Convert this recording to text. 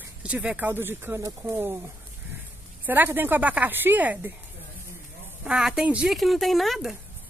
Se tiver caldo de cana com... Será que tem com abacaxi, Éder? Ah, tem dia que não tem nada.